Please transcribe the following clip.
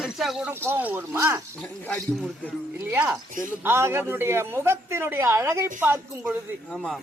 அடிச்சா கூட கோபம் வருமா? அடிக்க முடியுது இல்லையா? அதனுடைய முகத்தினுடைய அழகை பார்க்கும் பொழுது. ஆமா.